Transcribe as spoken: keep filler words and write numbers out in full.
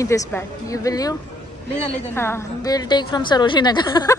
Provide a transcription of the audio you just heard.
This bag. You will you? ले जा ले जा। हाँ, we'll take from Sarojini Nagar.